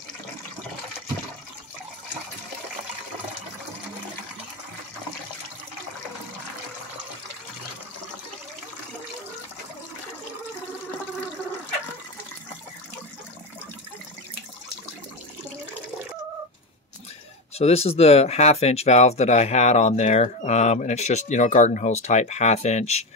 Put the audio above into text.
So this is the half-inch valve that I had on there, and it's just, you know, garden hose type half-inch.